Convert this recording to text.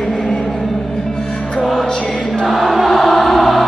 Kau cipta.